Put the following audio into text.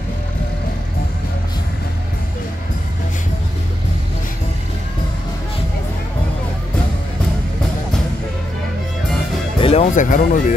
Ahí le vamos a dejar unos videos.